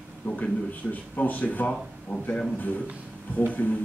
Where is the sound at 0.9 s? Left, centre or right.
Left.